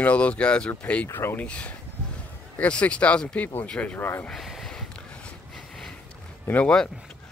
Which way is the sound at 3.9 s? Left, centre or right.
Left.